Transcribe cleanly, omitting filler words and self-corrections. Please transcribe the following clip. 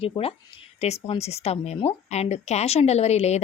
కూడా రెస్పాన్స్ ఇస్తాం మేము. And cash on delivery.